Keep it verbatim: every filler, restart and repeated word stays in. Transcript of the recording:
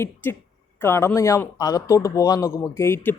Gate കടന്ന് ഞാൻ അകത്തോട്ട് പോകാൻ നോക്കുമ്പോൾ ഗേറ്റ്.